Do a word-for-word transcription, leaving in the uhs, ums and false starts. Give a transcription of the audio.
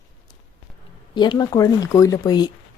யாரெல்லாம் குழந்தைங்க கோயிலில் போய்.